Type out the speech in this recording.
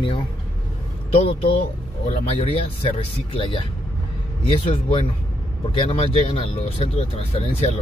Todo, o la mayoría se recicla ya. Y eso es bueno, porque ya nada más llegan a los centros de transferencia.